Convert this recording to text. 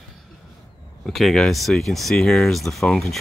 Okay guys, so you can see here's the phone control.